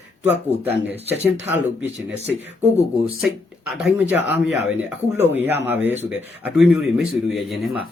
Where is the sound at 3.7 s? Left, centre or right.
Centre.